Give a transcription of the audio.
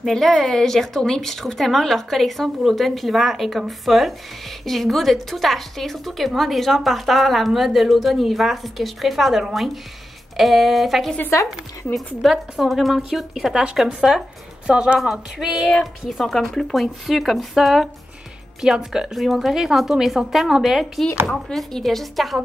Mais là, j'ai retourné puis je trouve tellement leur collection pour l'automne puis l'hiver est comme folle. J'ai le goût de tout acheter, surtout que moi, des gens partant la mode de l'automne et l'hiver, c'est ce que je préfère de loin. Fait que c'est ça. Mes petites bottes sont vraiment cute. Ils s'attachent comme ça. Ils sont genre en cuir, puis ils sont comme plus pointus comme ça. Puis en tout cas, je vous les montrerai tantôt, mais ils sont tellement belles. Puis en plus, il était juste 40.